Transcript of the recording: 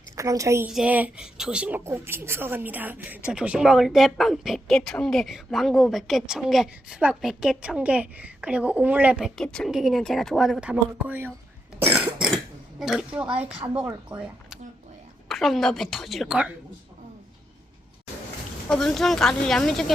그럼 저희 이제 조식 먹고 빙수러 갑니다. 저 조식 먹을 때 빵 100개, 1000개, 망고 100개, 1000개, 수박 100개, 1000개, 그리고 오믈렛 100개, 1000개 그냥 제가 좋아하는 거 다 먹을 거예요. 내 아예 다 먹을 거야. 그럼 너 배 터질걸? 무슨 아주 야무지게.